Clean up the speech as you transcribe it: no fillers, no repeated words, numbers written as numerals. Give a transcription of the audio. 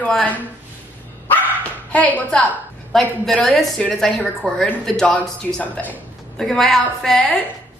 Everyone. Hey, what's up? Like literally as soon as I hit record, the dogs do something. Look at my outfit.